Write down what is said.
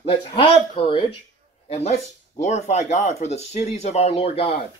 Let's have courage, and let's glorify God for the cities of our Lord God.